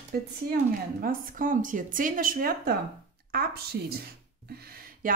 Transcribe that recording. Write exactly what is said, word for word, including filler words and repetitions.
Beziehungen, was kommt hier? Zehn der Schwerter, Abschied. Ja,